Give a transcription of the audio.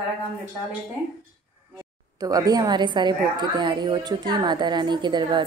सारा काम निपटा लेते हैं। तो अभी हमारे सारे भोग की तैयारी हो चुकी है। माता रानी के दरबार।